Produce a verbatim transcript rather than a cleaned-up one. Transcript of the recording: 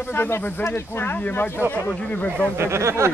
To na wędzenie kurwi je mać na trzy godziny wędzonkę, dziękuję.